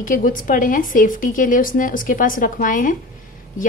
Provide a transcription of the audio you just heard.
के गुड्स पड़े हैं, सेफ्टी के लिए उसने उसके पास रखवाए हैं।